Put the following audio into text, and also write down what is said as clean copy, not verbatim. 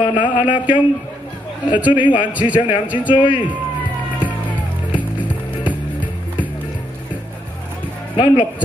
那阿那江，主任员徐清良，请注意。咱六。